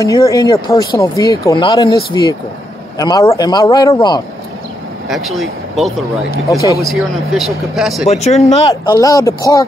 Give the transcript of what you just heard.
When you're in your personal vehicle, not in this vehicle. Am I right or wrong? Actually, both are right, because I was here in an official capacity. But you're not allowed to park.